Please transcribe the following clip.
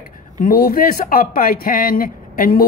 Move this up by 10 and move